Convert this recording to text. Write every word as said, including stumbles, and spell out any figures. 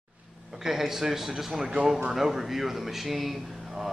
Okay, Jesus, so just want to go over an overview of the machine. Uh,